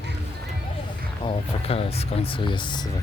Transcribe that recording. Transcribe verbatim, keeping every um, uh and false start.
O, P K S w końcu jest.